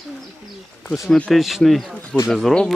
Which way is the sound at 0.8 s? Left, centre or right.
Centre.